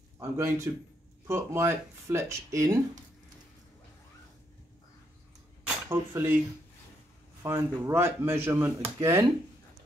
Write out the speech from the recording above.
I'm going to put my fletch in. Hopefully find the right measurement again.